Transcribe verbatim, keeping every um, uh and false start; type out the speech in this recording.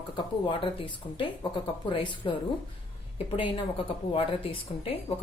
ఒక cup water తీసుకుంటే ఒక cup rice floor. ఎప్పుడైనా ఒక కప్పు వాటర్ తీసుకుంటే ఒక